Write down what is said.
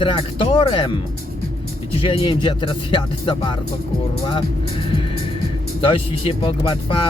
Traktorem. Widzisz, ja nie wiem, gdzie ja teraz jadę za bardzo, kurwa. Coś mi się pogmatwało.